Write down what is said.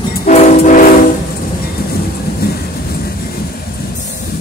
(no speech)